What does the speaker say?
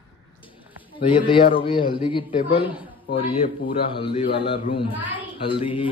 तो ये तैयार हो गई है हल्दी की टेबल और ये पूरा हल्दी वाला रूम, हल्दी ही।